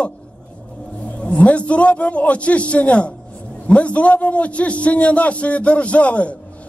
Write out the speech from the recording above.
Ми зробимо очищення. Ми зробимо очищення нашої держави.